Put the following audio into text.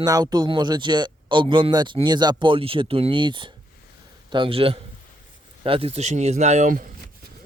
Nautów możecie oglądać, nie zapoli się tu nic. Także dla tych, co się nie znają.